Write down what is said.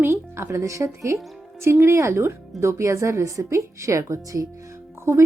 আমি আপনাদের সাথে চিংড়ি আলুর দো পেঁয়াজার রেসিপি শেয়ার করছি। খুবই